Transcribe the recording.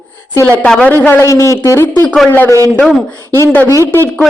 சில தவறுகளை நீ திருத்திக் கொள்ள வேண்டும். இந்த வீட்டிற்குள்.